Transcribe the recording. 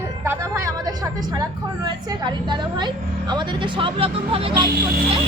দাদা ভাই আমাদের সাথে সারাক্ষণ রয়েছে, গাড়ির দাদা ভাই আমাদেরকে সব রকম ভাবে গাইড করছে।